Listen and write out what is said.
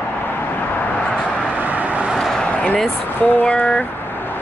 And it's 4.